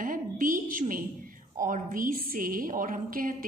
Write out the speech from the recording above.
है बीच में, और वी से, और हम कहते